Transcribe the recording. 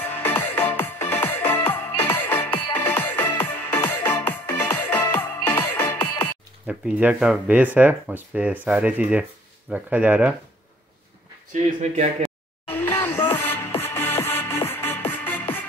ये पिज़्ज़ा का बेस है, उस पर सारे चीज़ें रखा जा रहा है। जी, इसमें क्या क्या?